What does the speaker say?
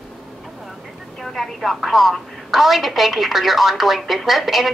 Hello, this is GoDaddy.com, calling to thank you for your ongoing business and